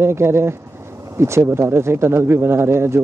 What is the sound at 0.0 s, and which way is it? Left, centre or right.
Speech, right.